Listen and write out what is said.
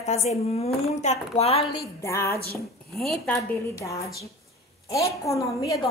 Fazer muita qualidade, rentabilidade, economia.